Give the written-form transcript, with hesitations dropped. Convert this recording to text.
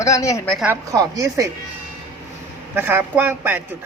แล้วก็เนี่ยเห็นไหมครับ ขอบ 20 นะครับ กว้าง